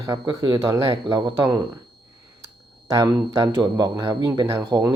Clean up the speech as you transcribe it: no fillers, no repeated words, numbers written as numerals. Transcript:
ครับก็คือตอนแรกเราก็ต้อง ตามโจทย์บอกนะครับ วิ่งเป็นทางโค้ง